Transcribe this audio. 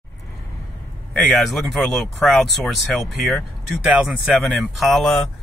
Hey guys, looking for a little crowdsource help here. 2007 Impala.